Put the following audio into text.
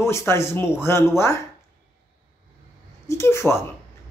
Não está esmurrando o ar? De que forma?